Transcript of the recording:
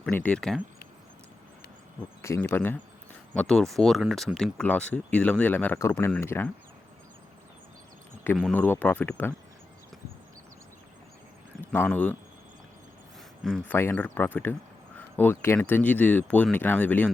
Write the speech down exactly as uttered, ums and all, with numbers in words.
பண்ணிகிட்டே இருக்கேன். ஓகே, இங்கே பாருங்கள், மொத்தம் ஒரு four hundred something loss. இதில் வந்து எல்லாமே ரெக்கவர் பண்ணேன்னு நினைக்கிறேன். ஓகே, முந்நூறுரூவா ப்ராஃபிட் இப்போ. நானூறு, ம் five hundred profit. Okay, எனக்கு தெரிஞ்சு இது போதும்னு நினைக்கிறேன். நான் வந்து வெளியே வந்து.